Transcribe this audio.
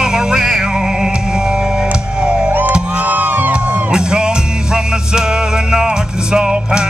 Around. We come from the southern Arkansas.